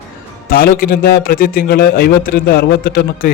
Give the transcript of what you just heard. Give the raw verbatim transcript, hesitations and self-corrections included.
ತಾಲೂಕಿನಿಂದ ಪ್ರತಿ ತಿಂಗಳ ಐವತ್ತರಿಂದ ಅರವತ್ತು ಟನ್.